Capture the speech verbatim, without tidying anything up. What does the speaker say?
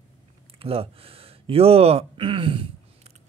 ल यो।